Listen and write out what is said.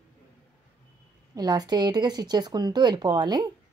ఇలా స్ట్రైట్గా స్టిచ్ చేసుకుంటూ వెళ్ళిపోవాలి.